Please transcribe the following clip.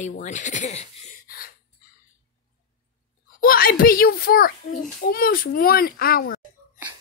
One. Well, I beat you for almost 1 hour.